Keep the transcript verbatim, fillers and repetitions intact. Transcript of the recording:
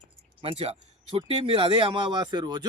మంచిగా చుట్టి మీరు అదే అమావాస్య రోజు.